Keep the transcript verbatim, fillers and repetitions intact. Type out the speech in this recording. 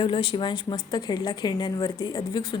शिवांश मस्त खेळला खेळण्यांवरती. अद्विक.